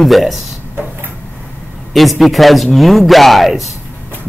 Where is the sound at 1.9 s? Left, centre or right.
Centre.